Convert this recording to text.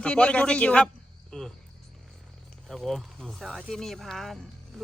ที่ พอได้อยู่ได้กินครับ ครับผม เสาร์อาทิตย์นี้พา